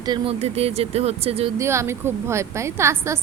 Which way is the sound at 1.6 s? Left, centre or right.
Centre.